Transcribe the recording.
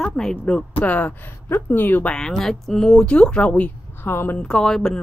Này được rất nhiều bạn mua trước rồi. Mình coi bình.